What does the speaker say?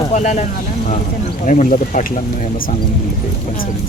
Call आला मला. हां, नाही म्हणलं तर पाटलांना ह्यांना सांगून म्हणलं ते पंचायत.